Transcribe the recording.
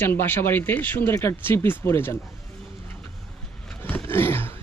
বাসা বাড়িতে সুন্দর একটা থ্রি পিস পরে যান।